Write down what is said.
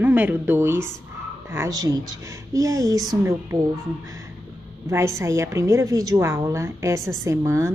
Número 2, tá, gente? E é isso, meu povo. Vai sair a primeira videoaula essa semana.